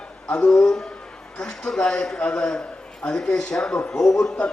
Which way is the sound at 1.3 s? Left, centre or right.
Centre.